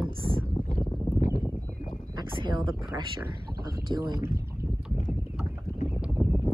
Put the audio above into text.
Exhale the pressure of doing.